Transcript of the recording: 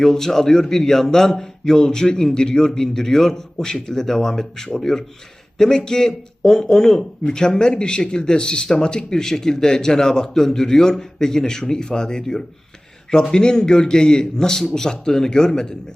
Yolcu alıyor, bir yandan yolcu indiriyor, bindiriyor. O şekilde devam etmiş oluyor. Demek ki onu mükemmel bir şekilde, sistematik bir şekilde Cenab-ı Hak döndürüyor ve yine şunu ifade ediyor. Rabbinin gölgeyi nasıl uzattığını görmedin mi?